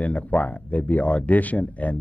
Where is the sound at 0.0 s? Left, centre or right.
Left.